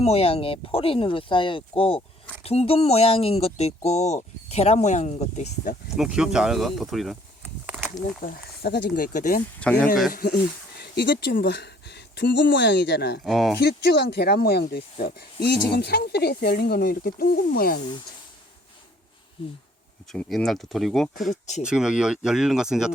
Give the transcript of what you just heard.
모양의 포린으로 쌓여 있고 둥근 모양인 것도 있고 계란 모양인 것도 있어. 너무 귀엽지 않아, 그거? 도토리는? 그러니까 썩어진 거 있거든. 작년 거야? 이것 좀 봐. 둥근 모양이잖아. 어. 길쭉한 계란 모양도 있어. 이 지금 상수리에서 열린 거는 이렇게 둥근 모양이지. 지금 옛날 도토리고 그렇지. 지금 여기 열리는 것은 이제.